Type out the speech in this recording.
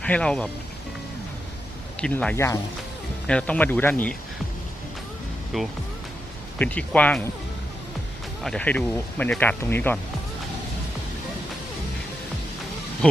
ให้เราแบบ กินหลายอย่างเนี่ยเราต้องมาดูด้านนี้ ดู พื้นที่กว้าง เดี๋ยวให้ดูบรรยากาศตรงนี้ก่อน